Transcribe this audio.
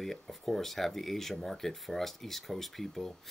Of course, have the Asia market for us East Coast people.